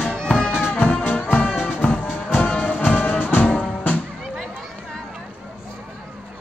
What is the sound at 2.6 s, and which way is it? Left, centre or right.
Music, left.